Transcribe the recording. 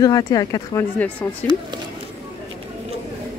Hydraté à 99 centimes.